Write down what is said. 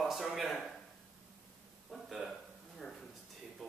So I'm gonna... What the? I'm gonna from this table.